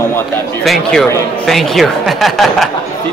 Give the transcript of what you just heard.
Thank you. Thank you.